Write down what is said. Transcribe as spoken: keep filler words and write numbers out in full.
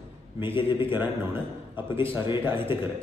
මේකෙදි අපි කරන්න ඕන අපගේ ශරීරයට අහිතකර.